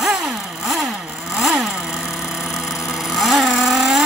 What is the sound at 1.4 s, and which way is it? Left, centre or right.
Motorcycle, centre.